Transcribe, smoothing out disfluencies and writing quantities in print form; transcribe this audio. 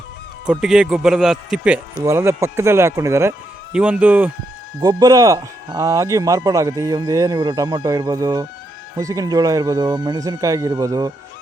ಕೊಟ್ಟಿಗೆ ಗೊಬ್ಬರದ ತಿಪ್ಪೆ ಹೊಲದ ಪಕ್ಕದಲ್ಲೇ ಹಾಕ್ಕೊಂಡಿದ್ದಾರೆ. ಈ ಒಂದು ಗೊಬ್ಬರ ಆಗಿ ಮಾರ್ಪಾಡಾಗುತ್ತೆ. ಈ ಒಂದು ಏನು ಇವರು ಟೊಮೊಟೊ ಇರ್ಬೋದು, ಮುಸುಕಿನ ಜೋಳ ಇರ್ಬೋದು, ಮೆಣಸಿನಕಾಯಿ ಇರ್ಬೋದು.